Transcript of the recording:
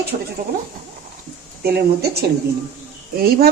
ছোটো ছোটো করে তেলের মধ্যে ছেড়ে দিন। এইভাবে।